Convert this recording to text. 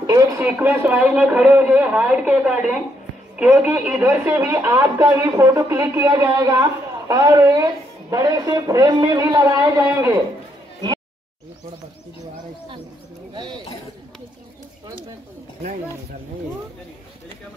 एक sequence wise में खड़े हो जाइए हाइट के अकॉर्डिंग, क्योंकि इधर से भी आपका भी फोटो क्लिक किया जाएगा और एक बड़े से फ्रेम में भी लगाए जाएंगे। थोड़ा बच्चे जो आ रहे हैं। नहीं।